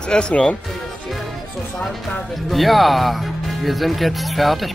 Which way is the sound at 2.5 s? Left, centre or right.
Centre.